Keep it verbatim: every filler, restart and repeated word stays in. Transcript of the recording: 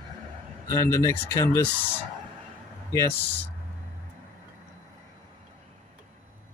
And the next canvas, yes.